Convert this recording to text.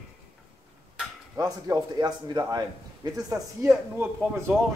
Rastet ihr auf der ersten wieder ein. Jetzt ist das hier nur provisorisch.